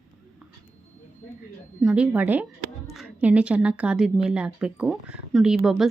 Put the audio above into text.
ನೋಡಿ, ವಡೆ ಎಣ್ಣೆ ಚೆನ್ನಾಗಿ ಕಾದಿದ ಮೇಲೆ ಹಾಕಬೇಕು. ನೋಡಿ, ಈ ಬಬಲ್ಸ್.